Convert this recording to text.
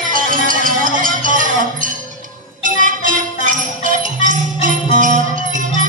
(no speech)